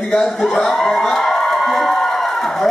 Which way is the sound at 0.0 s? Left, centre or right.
Centre.